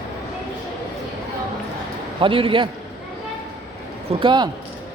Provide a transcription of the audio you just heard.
Hadi yürü gel. Furkan.